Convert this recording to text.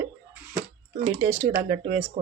మీ టేస్ట్కి తగ్గట్టు వేసుకోండి.